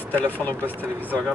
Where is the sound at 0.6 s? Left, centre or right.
Right.